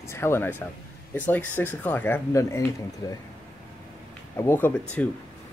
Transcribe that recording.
It's hella nice out. It's like 6 o'clock. I haven't done anything today. I woke up at 2.